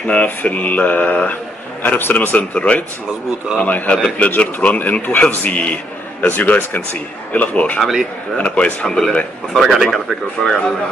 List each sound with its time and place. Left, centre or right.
0.0 s speech: left
4.7 s speech: left
7.8 s speech: centre
8.4 s speech: left
9.5 s speech: centre